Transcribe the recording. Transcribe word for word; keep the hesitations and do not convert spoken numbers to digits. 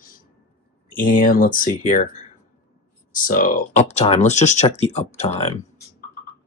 And let's see here. So uptime, let's just check the uptime.